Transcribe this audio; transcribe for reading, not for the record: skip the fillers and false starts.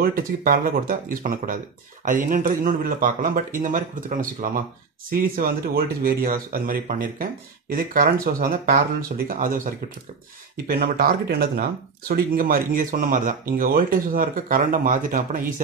வோல்டேஜுக்கு பேரலாக கொடுத்தா யூஸ் பண்ணக்கூடாது. அது என்னன்றது இன்னொரு வீடியோவில் பார்க்கலாம். பட் இந்த மாதிரி கொடுத்துட்டோம்னு வச்சுக்கலாமா. சீரிஸை வந்துட்டு வோல்டேஜ் வேரியா அது மாதிரி பண்ணியிருக்கேன். இதே கரண்ட் சோர்ஸாக இருந்தால் பேரலல்னு சொல்லியிருக்கேன். அது ஒரு சர்க்யூட் இருக்குது. இப்போ நம்ம டார்கெட் என்னதுன்னா சொல்லி இங்கே மாதிரி இங்கே சொன்ன மாதிரி தான். இங்கே வோல்டேஜ் சோர்ஸாக இருக்க கரண்ட்டாக மாற்றிட்டோம் அப்படின்னா ஈஸியாக.